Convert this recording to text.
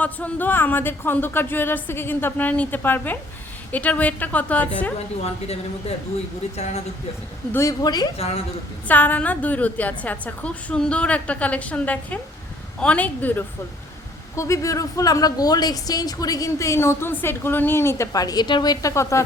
পছন্দ আমাদের খন্দকার জুয়েলার্স থেকে কিন্তু আপনারা নিতে পারবেন। এটার ওয়েটটা কত আছে? 21 কেডিএম এর মধ্যে 2 ভরি 4 আনা 2 রতি আছে এটা। 2 ভরি 4 আনা 2 রতি। 4 আনা 2 রতি আছে। আচ্ছা, খুব সুন্দর একটা কালেকশন দেখেন, অনেক বিউটিফুল, খুবই বিউটিফুল। আমরা গোল্ড এক্সচেঞ্জ করে কিন্তু এই নতুন সেটগুলো নিয়ে নিতে পারি। এটার ওয়েটটা কত?